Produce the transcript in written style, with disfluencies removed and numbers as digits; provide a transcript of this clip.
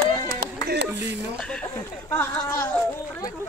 Lino.